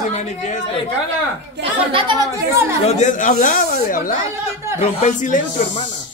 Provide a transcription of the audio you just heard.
Manifiesta. Cana. Los 10, habla, vale, habla. Rompe el silencio, hermana.